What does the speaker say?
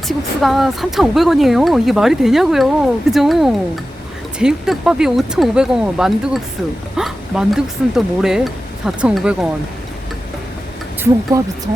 치국수가 3,500원이에요. 이게 말이 되냐고요. 그죠? 제육덮밥이 5,500원, 만두국수. 헉, 만두국수는 또 뭐래? 4,500원. 주먹밥 2,000원.